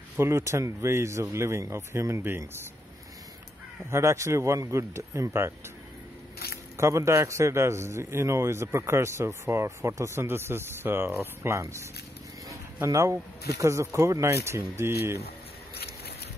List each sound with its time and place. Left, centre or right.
0.2 s a man's voice: right
3.9 s a man's voice: right
6.8 s a man's voice: right